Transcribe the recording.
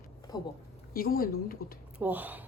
봐봐. 이거만 해도 너무 똑같아. 와.